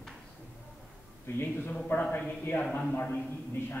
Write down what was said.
तो यही तो सब पढ़ा था, ये AR1 model की निशानी।